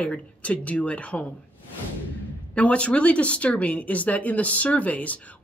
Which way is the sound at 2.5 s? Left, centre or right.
Left.